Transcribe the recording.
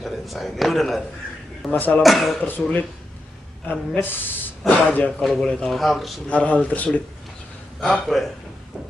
Kalian sayang ya udah nggak ada. Masalah-masalah tersulit Andmesh apa aja kalau boleh tahu? Hal tersulit. Hal-hal tersulit. Apa ya?